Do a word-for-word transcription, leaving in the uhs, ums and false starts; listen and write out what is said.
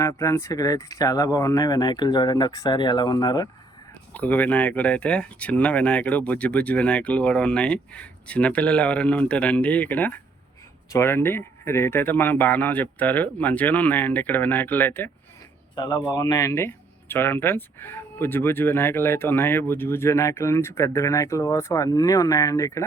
Friends, ఇక్కడైతే చాలా బాగున్నాయి వినాయకులు. చూడండి ఒకసారి ఎలా ఉన్నారు. ఒక్కొక్క వినాయకుడు అయితే చిన్న వినాయకుడు, బుజ్జి బుజ్జి వినాయకులు కూడా ఉన్నాయి. చిన్నపిల్లలు ఎవరైనా ఉంటే రండి ఇక్కడ చూడండి. రేట్ అయితే మనకు బాగానే చెప్తారు, మంచిగానే ఉన్నాయండి ఇక్కడ వినాయకులు అయితే చాలా బాగున్నాయండి. చూడండి ఫ్రెండ్స్, బుజ్జి బుజ్జి వినాయకులు అయితే ఉన్నాయి. బుజ్జి బుజ్జి వినాయకుల నుంచి పెద్ద వినాయకుల కోసం అన్నీ ఉన్నాయండి ఇక్కడ.